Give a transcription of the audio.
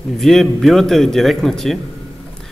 Вие бивате редиректнати.